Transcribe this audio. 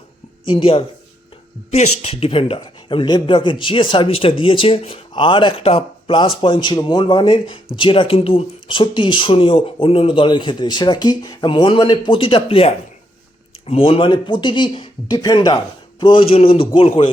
ইন্ডিয়ার best defender এবং left ব্যাকে যে সার্ভিসটা দিয়েছে। আর একটা প্লাস পয়েন্ট ছিল মোহনবাগানের, যেটা কিন্তু সত্যি ঈর্ষণীয় অন্য অন্য দলের ক্ষেত্রে। সেটা কি? মোহনবাগানের প্রতিটা প্লেয়ার, মোহনবাগানের প্রতিটি ডিফেন্ডার প্রয়োজনে কিন্তু গোল করে।